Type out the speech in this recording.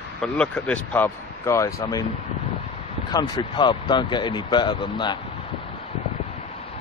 But look at this pub, guys. I mean, country pub, don't get any better than that.